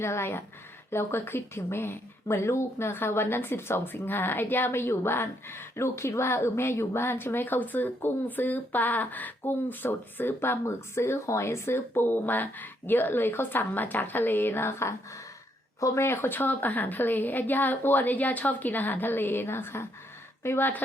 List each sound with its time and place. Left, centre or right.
0.0 s speech: left
16.0 s speech: left